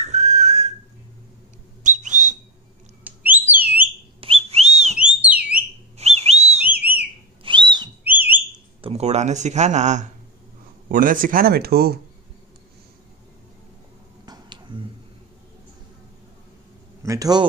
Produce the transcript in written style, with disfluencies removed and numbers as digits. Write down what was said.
तुमको उड़ाने सिखाया ना, उड़ने सिखाया ना मिठू। मिठू।